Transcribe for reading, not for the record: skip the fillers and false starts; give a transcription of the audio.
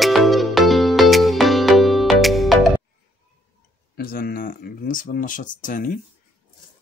إذن بالنسبة للنشاط الثاني.